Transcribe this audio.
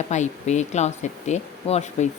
Pipe, closet, wash basin.